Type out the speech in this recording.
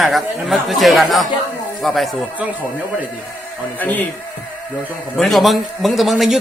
ครับมาเจอกันเนาะว่าไปสู่ ส่งเขาเนี้ยบ่ได้ดิเอา อันนี้ เดี๋ยวส่งเขา มึงกับมึงในยู